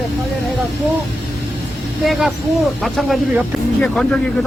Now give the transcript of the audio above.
빨래를 해갖고 빼갖고 마찬가지로 옆에 이게 건조기거든.